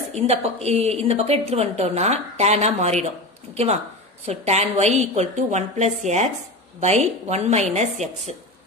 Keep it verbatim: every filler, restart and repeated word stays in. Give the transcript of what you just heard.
இந்த பக்கம் இந்த பக்கம் எடுத்துட்டு வந்துட்டோம்னா டேனா மாறிடும், ஓகேவா? So tan y equal to one plus x by one minus x.